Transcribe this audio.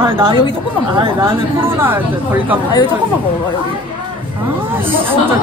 나 여기 조금만 먹어봐. 아니, 나는 코로나 걸릴까 봐. 아, 여기 조금만 먹어봐, 여기. 아, 진짜.